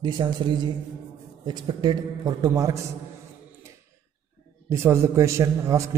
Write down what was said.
This answer is expected for 2 marks. This was the question asked.